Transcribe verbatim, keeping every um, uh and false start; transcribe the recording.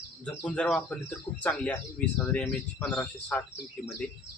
जपून जर वापरली तर खूप चांगली आहे. वीस हजार एम एच पंधराशे साठ किमतीमध्ये.